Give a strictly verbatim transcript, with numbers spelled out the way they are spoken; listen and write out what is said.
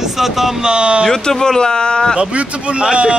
Satamla. YouTuber'la. La bu YouTuber'la. Artık.